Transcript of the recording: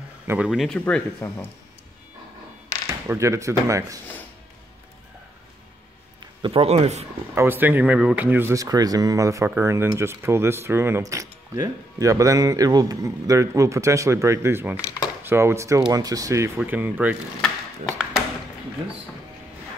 No, but we need to break it somehow. Or get it to the max. The problem is, I was thinking maybe we can use this crazy motherfucker and then just pull this through and... Yeah? Yeah, but then it will potentially break these ones. So I would still want to see if we can break this. This?